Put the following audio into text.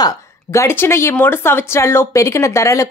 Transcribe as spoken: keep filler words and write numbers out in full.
గడిచిన ఈ మూడు సంవత్సరాల్లో పెరిగిన ధరలకు.